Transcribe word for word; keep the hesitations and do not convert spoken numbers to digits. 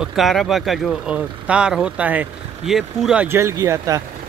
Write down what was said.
कारबा का जो तार होता है ये पूरा जल गया था।